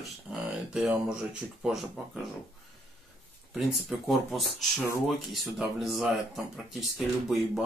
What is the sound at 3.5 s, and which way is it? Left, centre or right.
Speech, centre.